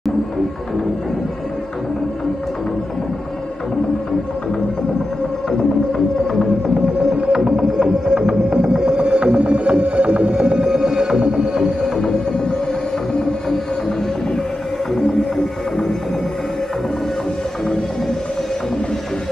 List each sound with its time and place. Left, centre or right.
7.2 s music: centre
10.7 s music: centre
15.0 s music: centre